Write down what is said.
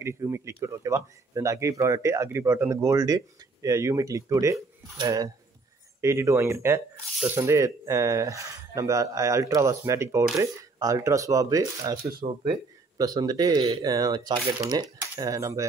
Agri humic liquid, ஓகேவா? இது வந்து அக்ரி ப்ராடக்ட் வந்து gold humic liquid 82 வாங்கியிருக்கேன். ப்ளஸ் வந்து நம்ம ultra wash matic powder, ultra swab, அசு சோப்பு, ப்ளஸ் வந்துட்டு சாக்லேட் ஒன்று நம்ம.